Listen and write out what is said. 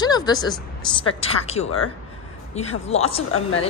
Of this is spectacular. You have lots of amenities.